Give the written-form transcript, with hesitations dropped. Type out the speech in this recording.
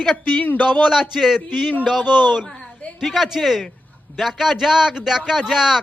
ঠিক আছে, 3 ডবল আছে, 3 ডবল। ঠিক আছে, দেখা যাক, দেখা যাক।